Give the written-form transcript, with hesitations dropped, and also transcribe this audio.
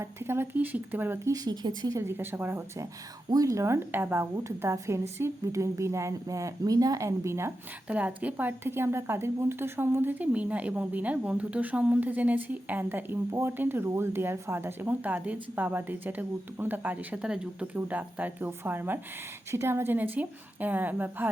থেকে আমরা কী শিখতে পারি বা কী শিখেছি সেটা জিজ্ঞাসা করা হচ্ছে। We learn about the friendship between Meena and Bina. তাহলে আজকের পাঠ থেকে আমরা কাদের বন্ধুত্ব সম্বন্ধে, মিনা এবং বিনার বন্ধুত্ব সম্বন্ধে জেনেছি। And the important role their fathers, এবং তাদের বাবাদের যে একটা গুরুত্বপূর্ণ কাজের সাথে তারা যুক্ত, কেউ ডাক্তার, কেউ ফার্মার, সেটা আমরা জেনেছি।